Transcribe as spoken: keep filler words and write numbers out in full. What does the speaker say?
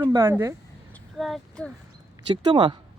Ben de. Çıkarttı. Çıktı mı?